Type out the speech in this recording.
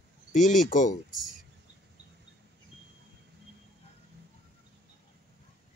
Billy Goat.